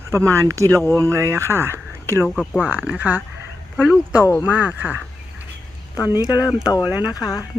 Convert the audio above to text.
ประมาณกิโลเลยอะค่ะ กิโลกว่าๆนะคะ เพราะลูกโตมากค่ะ ตอนนี้ก็เริ่มโตแล้วนะคะ